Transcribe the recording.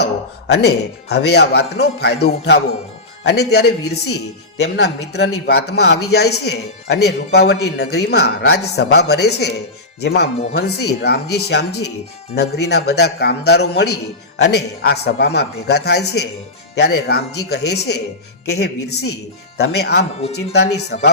અને હવે આ વાતનો ફાયદો ઉઠાવો. અને ત્યારે વીરસિંહ તેમના મિત્રની વાતમાં આવી જાય છે અને રૂપાવટી નગરીમાં રાજસભા ભરે છે, જેમાં મોહનસિંહ, રામજી, શ્યામજી, નગરીના બધા કામદારો મળી અને આ સભામાં ભેગા થાય છે. ત્યારે રામજી કહે છે કે હે વીરસિંહ, તમે આમ ઓચિંતાની સભા